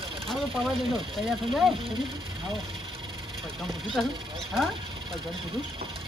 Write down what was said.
હા, તો પવા દેજો, તૈયાર થઈ જાય. આવો. પૈસા પૂછ્યું તારું? હા. પૈસા પૂછ્યું?